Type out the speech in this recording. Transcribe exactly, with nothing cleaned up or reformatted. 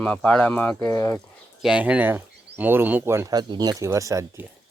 એમાં પાડામાં કે ક્યાંય છે ને મોરું મૂકવાનું થતું જ નથી વરસાદથી.